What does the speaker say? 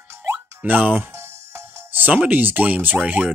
Now, some of these games right here,